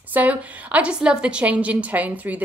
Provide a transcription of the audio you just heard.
So I just love the change in tone through